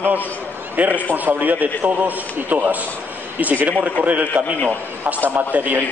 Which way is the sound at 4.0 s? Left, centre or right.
Right.